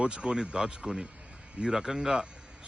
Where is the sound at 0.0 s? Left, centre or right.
Right.